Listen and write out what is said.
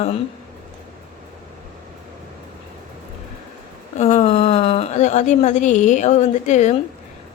அதே மாதிரி அவர் வந்துட்டு.